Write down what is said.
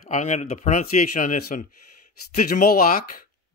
The pronunciation on this one, Stygimoloch.